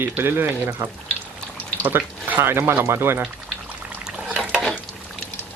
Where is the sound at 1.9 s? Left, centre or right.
Right.